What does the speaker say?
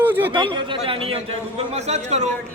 તમે કહો છો કે આ નિયમ છે, ગૂગલમાં સર્ચ કરો.